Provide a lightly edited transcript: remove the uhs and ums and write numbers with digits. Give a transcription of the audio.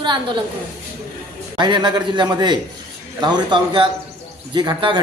आंदोलन करू. अहिल्यानगर जिल्ह्यामध्ये राहुरी तालुक्यात जी घटना.